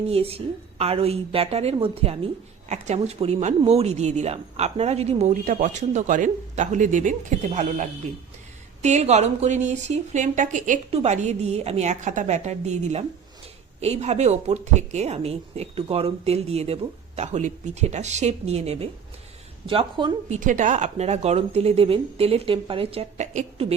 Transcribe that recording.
নিয়েছি। আর ওই ব্যাটারের মধ্যে আমি 1 চামচ পরিমাণ মৌরি দিয়ে দিলাম। আপনারা যদি মৌরিটা পছন্দ করেন তাহলে দেবেন, খেতে ভালো লাগবে। তেল গরম করে নিয়েছি, ফ্লেমটাকে একটু বাড়িয়ে দিয়ে আমি এক হাতা ব্যাটার দিয়ে দিলাম। এইভাবে ওপর থেকে আমি একটু গরম তেল দিয়ে দেব, তাহলে পিঠেটা শেপ নিয়ে নেবে। যখন পিঠেটা আপনারা গরম তেলে দেবেন, তেলের টেম্পারেচারটা একটু